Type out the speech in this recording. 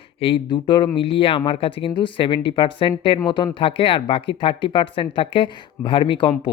এই দুটোর মিলিয়ে আমার কাছে কিন্তু 70%-এর মতন থাকে, আর বাকি 30% থাকে ভার্মিকম্পোস্ট।